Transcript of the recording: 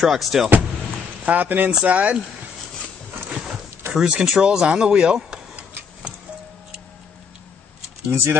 Truck still. Hopping inside, cruise controls on the wheel. You can see.